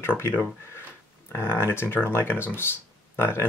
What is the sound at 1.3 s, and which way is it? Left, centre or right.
Speech, left.